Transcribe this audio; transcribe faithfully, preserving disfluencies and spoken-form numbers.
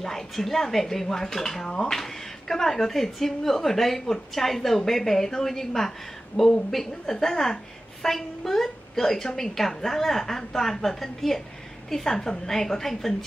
Lại chính là vẻ bề ngoài của nó. Các bạn có thể chiêm ngưỡng ở đây một chai dầu bé bé thôi nhưng mà bầu bĩnh và rất là xanh mướt, gợi cho mình cảm giác rất là an toàn và thân thiện. Thì sản phẩm này có thành phần.